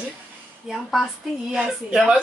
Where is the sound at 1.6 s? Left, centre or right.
Centre.